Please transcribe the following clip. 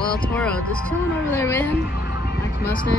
El Toro, just chilling over there, man. Max Mustang.